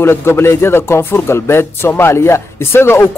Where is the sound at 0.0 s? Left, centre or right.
Left.